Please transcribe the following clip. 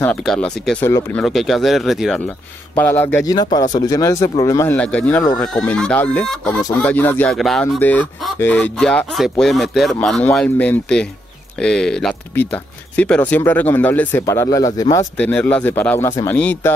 A picarla, así que eso es lo primero que hay que hacer, es retirarla. Para las gallinas, para solucionar ese problema en las gallinas, lo recomendable, como son gallinas ya grandes, ya se puede meter manualmente la tripita, sí, pero siempre es recomendable separarla de las demás, tenerla separada una semanita.